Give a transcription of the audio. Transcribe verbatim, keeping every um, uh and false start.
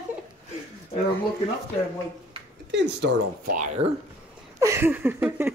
And I'm looking up there, I'm like, it didn't start on fire.